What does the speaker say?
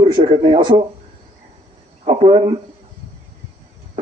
करू शकत नाही. असो, आपण.